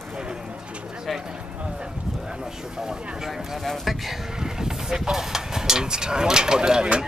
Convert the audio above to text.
I'm not sure if I want to pressurize. It's time to plug that in.